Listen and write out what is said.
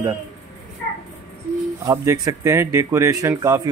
आप देख सकते हैं डेकोरेशन काफ़ी।